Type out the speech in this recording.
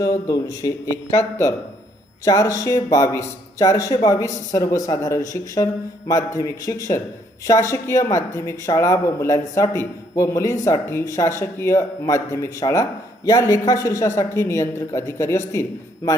271 422 422 सर्वसाधारण शिक्षण, माध्यमिक शिक्षण, शासकीय माध्यमिक शाळा व मुलांसाठी व मुलींसाठी शासकीय माध्यमिक शाळा या लेखाशीर्षासाठी नियंत्रक अधिकारी असतील.